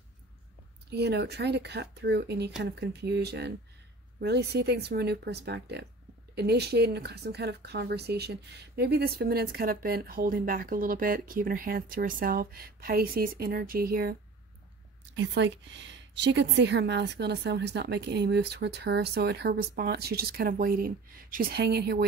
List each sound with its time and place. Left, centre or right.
0.8 s a woman's voice: right
15.1 s a woman's voice: right